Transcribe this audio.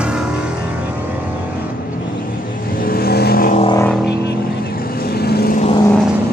(no speech)